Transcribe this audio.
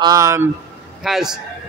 Has